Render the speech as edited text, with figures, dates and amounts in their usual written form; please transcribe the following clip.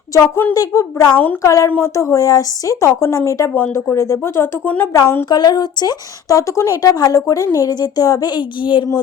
যখন দেখব brown colour মতো হয়ে আসছে তখন আমি এটা বন্ধ করে দেব। যতক্ষণ না ব্রাউন কালার হচ্ছে ততক্ষণ এটা ভালো করে নেড়ে যেতে হবে এই ঘিয়ের মধ্যে।